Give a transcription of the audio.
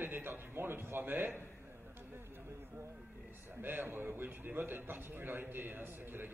Est née tardivement, le 3 mai. Et sa mère, Où es-tu des Mottes, a une particularité, hein, c'est qu'elle a